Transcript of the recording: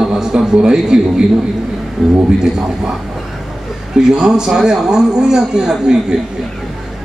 खास्ता बुराई की होगी ना, वो भी दिखाऊंगा। तो यहाँ सारे अमाल हो जाते हैं आदमी के।